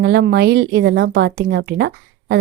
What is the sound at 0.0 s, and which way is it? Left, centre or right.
Speech, right.